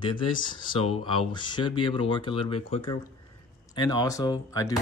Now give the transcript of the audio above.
Did this, so I should be able to work a little bit quicker. And also, I do